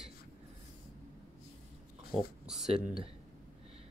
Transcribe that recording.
6 ເຊັນ.